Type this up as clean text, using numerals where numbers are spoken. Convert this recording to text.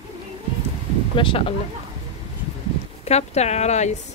ما شاء الله. Cape تاع عرايس.